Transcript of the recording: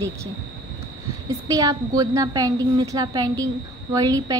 देखिए, इस पर आप Godna painting, Mithila painting, Warli painting.